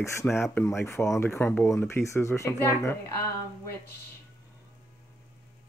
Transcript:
Snap and like fall into crumble into pieces or something like that. Exactly. Which.